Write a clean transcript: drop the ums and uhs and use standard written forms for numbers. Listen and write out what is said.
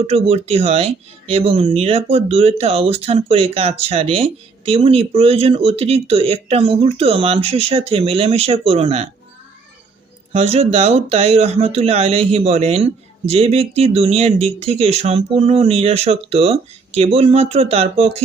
নিকটবর্তী হয় এবং নিরাপদ দূরত্বে অবস্থান করে কাজ সারে, তেমনি প্রয়োজন অতিরিক্ত একটা মুহূর্ত মানুষের সাথে মেলামেশা করো না। হজরত দাউদ তাই রহমতুল্লাহ আলাইহি বলেন, যে ব্যক্তি দুনিয়ার দিক থেকে সম্পূর্ণ নিরাসক্ত, কেবলমাত্র তার পক্ষে।